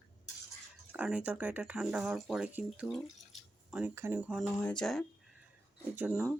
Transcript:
কারণ এই তরকারিটা ঠান্ডা হওয়ার পরে কিন্তু অনেকখানি ঘন হয়ে যায়, এর জন্য।